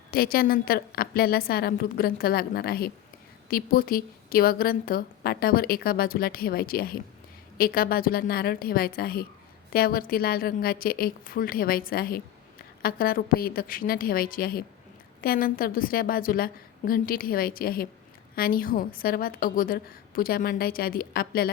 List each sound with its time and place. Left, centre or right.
0.1 s a woman's voice: left